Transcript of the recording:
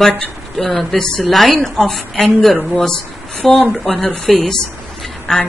But this line of anger was formed on her face, and